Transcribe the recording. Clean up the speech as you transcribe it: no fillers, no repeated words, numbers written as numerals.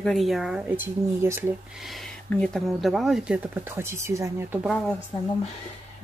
Говоря, я эти дни, если мне там и удавалось где-то подхватить вязание, то брала в основном.